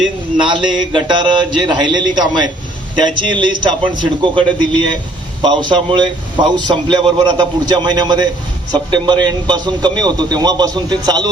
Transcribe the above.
नाले, गटारं जे राहिलेली कामं आहेत त्याची लिस्ट आपण सिडकोकडे दिली आहे. पावसामुळे पाऊस संपल्याबरोबर आता पुढच्या महिन्यामध्ये सप्टेंबर एंडपासून कमी होतो, तेव्हापासून ते चालू.